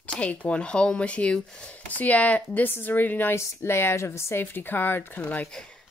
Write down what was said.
Take one home with you. So yeah, this is a really nice layout of a safety card, kind of like.